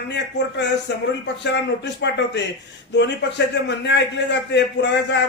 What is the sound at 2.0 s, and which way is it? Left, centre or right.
A man's voice, left.